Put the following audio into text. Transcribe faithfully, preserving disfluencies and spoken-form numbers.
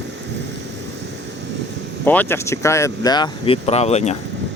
Потяг чекає для відправлення.